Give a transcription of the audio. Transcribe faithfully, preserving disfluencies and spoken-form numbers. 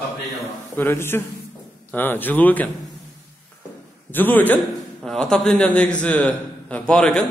Көрөлүчү. Жылуу экен. Жылуу экен. Отопление негизи бар экен.